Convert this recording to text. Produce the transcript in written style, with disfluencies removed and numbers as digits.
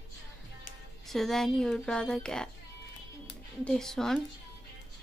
So then you would rather get this one.